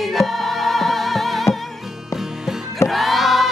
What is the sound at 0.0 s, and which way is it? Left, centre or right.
Music, centre.